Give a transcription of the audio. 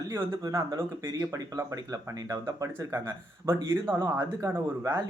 வந்து பார்த்தீங்கன்னா அந்த அளவுக்கு பெரிய படிப்பெல்லாம் படிக்கல, 12வது தான் படிச்சிருக்காங்க. பட் இருந்தாலும் அதுக்கான ஒரு வேல்யூ.